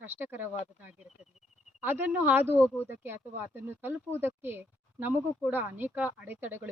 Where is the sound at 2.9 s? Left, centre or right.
Right.